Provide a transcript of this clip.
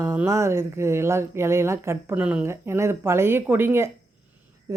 தான் இதுக்கு எல்லாம் இலையெல்லாம் கட் பண்ணணுங்க. ஏன்னா இது பழைய கொடிங்க. இது.